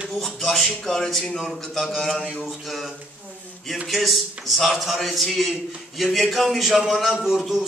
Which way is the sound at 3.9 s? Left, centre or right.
Centre.